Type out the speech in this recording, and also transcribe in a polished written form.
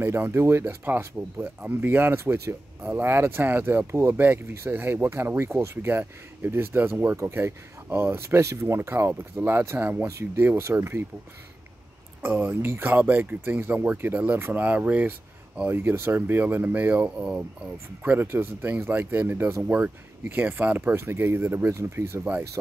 They don't do it, that's possible. But I'm gonna be honest with you, a lot of times they'll pull back if you say, hey, what kind of recourse we got if this doesn't work, okay? Especially if you want to call, because a lot of times once you deal with certain people, you call back if things don't work, you get a letter from the IRS, you get a certain bill in the mail from creditors and things like that, and it doesn't work. You can't find the person that gave you that original piece of advice. So